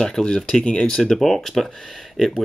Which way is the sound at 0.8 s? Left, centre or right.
Centre.